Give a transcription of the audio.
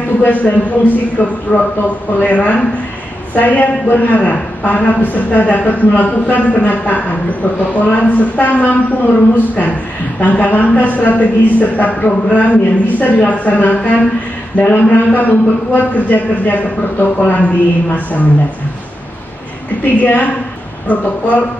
Tugas dan fungsi keprotokoleran, saya berharap para peserta dapat melakukan penataan keprotokolan serta mampu merumuskan langkah-langkah strategi serta program yang bisa dilaksanakan dalam rangka memperkuat kerja-kerja keprotokolan di masa mendatang. Ketiga, protokol.